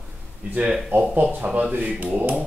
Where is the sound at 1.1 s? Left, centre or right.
Right.